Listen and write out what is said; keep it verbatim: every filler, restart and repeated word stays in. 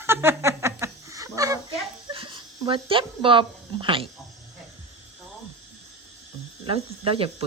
บ่เจ็บ บ่เจ็บบ่ไห้ เราเราอยากเปิด